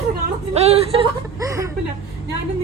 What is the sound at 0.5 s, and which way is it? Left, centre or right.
A woman's voice, centre.